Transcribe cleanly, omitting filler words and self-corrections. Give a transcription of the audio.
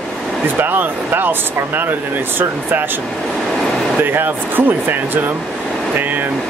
These ballasts are mounted in a certain fashion. They have cooling fans in them, and